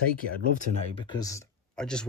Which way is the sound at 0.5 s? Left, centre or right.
Left.